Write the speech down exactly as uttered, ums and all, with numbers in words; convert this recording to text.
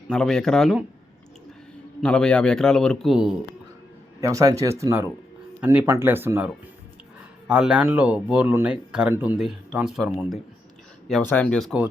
నలభై ఎకరాలు, నలభై యాభై ఎకరాల వరకు వ్యవసాయం చేస్తున్నారు. అన్ని పంటలు వేస్తున్నారు. ఆ ల్యాండ్లో బోర్లు ఉన్నాయి, కరెంట్ ఉంది, ట్రాన్స్ఫార్మర్ ఉంది. వ్యవసాయం చేసుకోవచ్చు.